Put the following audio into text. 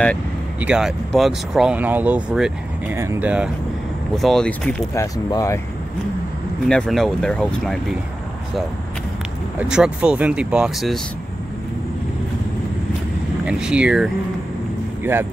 You got bugs crawling all over it, and with all of these people passing by, you never know what their hopes might be. So, a truck full of empty boxes, and here you have